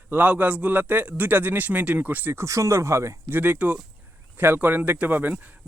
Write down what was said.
লাউ গাছগুলাতে দুইটা জিনিস মেনটেন করছি খুব সুন্দরভাবে, যদি একটু খেয়াল করেন দেখতে পাবেন।